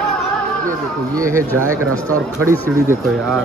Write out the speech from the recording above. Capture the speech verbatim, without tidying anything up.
ये देखो, ये है जाए का रास्ता और खड़ी सीढ़ी देखो यार।